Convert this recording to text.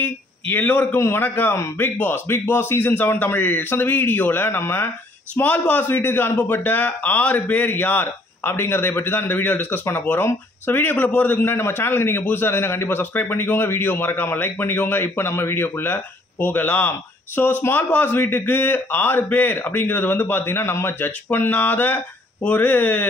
எல்லோருக்கும் வணக்கம். Bigg Boss season 7 Tamil. அந்த வீடியோவில் நம்ம ஸ்மால் பாஸ் வீட்டுக்கு அனுப்பப்பட்ட 6 பேர் யார் அப்படிங்கிறதை பற்றி தான் இந்த வீடியோ டிஸ்கஸ் பண்ண போகிறோம். ஸோ வீடியோக்குள்ளே போகிறதுக்கு முன்னாடி நம்ம சேனலுக்கு நீங்கள் புதுசாக இருந்தீங்கன்னா கண்டிப்பாக சப்ஸ்கிரைப் பண்ணிக்கோங்க, வீடியோ மறக்காமல் லைக் பண்ணிக்கோங்க. இப்போ நம்ம வீடியோக்குள்ளே போகலாம். So small pass வீட்டுக்கு 6 பேர் அப்படிங்கிறது வந்து பார்த்தீங்கன்னா நம்ம ஜட்ஜ் பண்ணாத ஒரு